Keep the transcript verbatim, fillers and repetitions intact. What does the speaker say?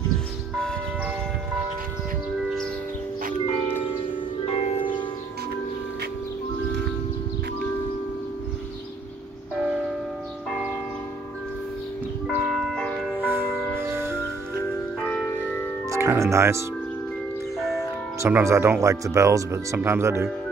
It's kind of nice. Sometimes I don't like the bells, but sometimes I do.